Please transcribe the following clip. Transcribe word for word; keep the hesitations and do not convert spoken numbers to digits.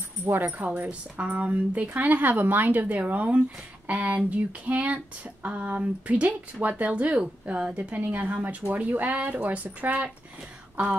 watercolors. Um, they kind of have a mind of their own, and you can't um, predict what they'll do, uh, depending on how much water you add or subtract. Uh,